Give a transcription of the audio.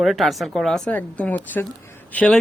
করে টার্সাল করা আছে, একদম হচ্ছে সেলাই।